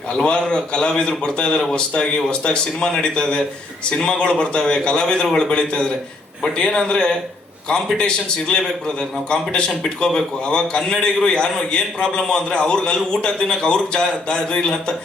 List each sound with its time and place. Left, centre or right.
0.1 s a man's voice: centre